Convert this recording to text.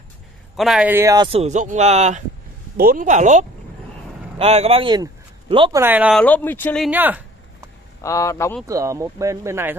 Con này thì sử dụng 4 quả lốp. Đây các bác nhìn, lốp này là lốp Michelin nhá. Đóng cửa một bên bên này.